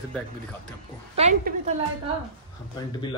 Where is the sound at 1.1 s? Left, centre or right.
Right.